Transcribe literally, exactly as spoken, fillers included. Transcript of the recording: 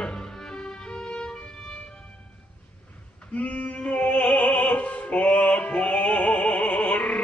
No fa cor.